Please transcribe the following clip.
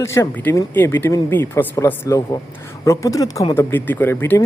Calcium, vitamin A, vitamin B, phosphorus, লৌহ। রোগ প্রতিরোধ ক্ষমতা বৃদ্ধি করে। ভিটামিন।